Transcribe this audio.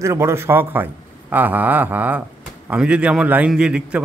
বড় শখ হয়, আহা আহা, আমি যদি আমার লাইন দিয়ে লিখতে।